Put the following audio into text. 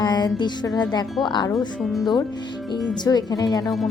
দৃশ্যটা দেখো আরও সুন্দর। এই যে এখানে যেন মনে